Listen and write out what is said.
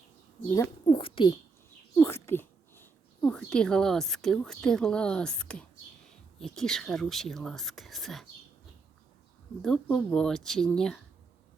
Ух ти, ух ти, ух ти, глазки, ух ти, глазки. Які ж хороші глазки. Все. До побачення.